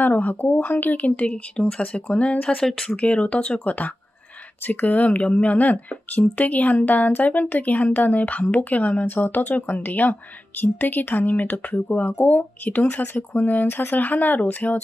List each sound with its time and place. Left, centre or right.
0.0 s speech: left
2.6 s speech: centre
3.0 s speech: left